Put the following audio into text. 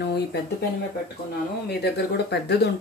ఈ పెద్ద పెనమే పెట్టుకున్నాను, మీ దగ్గర కూడా పెద్దది.